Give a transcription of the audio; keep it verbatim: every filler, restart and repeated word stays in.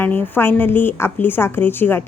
आणि फायनली आपली साखरेची गाठी.